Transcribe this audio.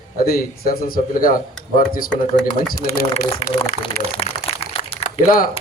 అది శాసనసభ్యులుగా వారు తీసుకున్నటువంటి మంచి నిర్ణయం కూడా ఈ సందర్భంగా తెలియజేస్తున్నాను. ఇలా.